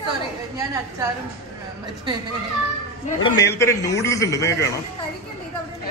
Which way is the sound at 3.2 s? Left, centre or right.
Centre.